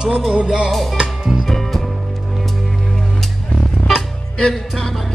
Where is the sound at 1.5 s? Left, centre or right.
Centre.